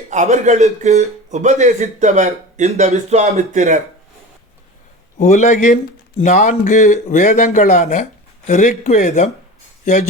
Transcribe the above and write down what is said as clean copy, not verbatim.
அவர்களுக்கு உபதேசித்தவர் இந்த விஸ்வாமித்திரர். உலகின் 4 வேதங்களான ரிக்வேதம்,